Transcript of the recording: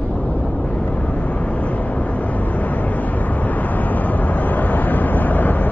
(no speech)